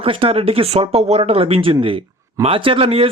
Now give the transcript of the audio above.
కృష్ణారెడ్డికి స్వల్ప ఊరట లభించింది. మాచర్ల.